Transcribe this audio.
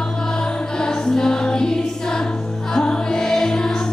Apartas la vista, apenas.